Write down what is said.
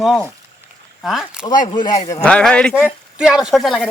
হ্যাঁ? ও ভাই, ভুল হয়ে গেছে ভাই। ভাই ভাই, তুই আবার সরষে লাগে।